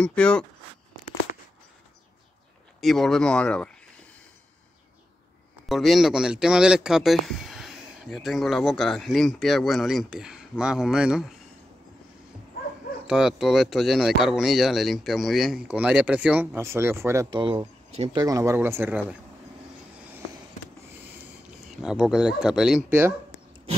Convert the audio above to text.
Limpio y volvemos a grabar. Volviendo con el tema del escape, ya tengo la boca limpia, bueno, limpia, más o menos. Está todo esto lleno de carbonilla, le he limpiado muy bien. Y con aire a presión ha salido fuera todo, siempre con la válvula cerrada. La boca del escape limpia.